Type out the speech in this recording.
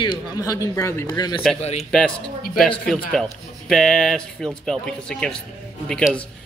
I'm hugging Bradley. We're gonna miss you, buddy. Best field spell. Best field spell because it gives because.